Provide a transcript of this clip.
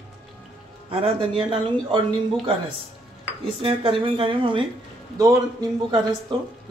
हरा धनिया डालूंगी और नींबू का रस। इसमें करीबन करीबन हमें 2 नींबू का रस तो।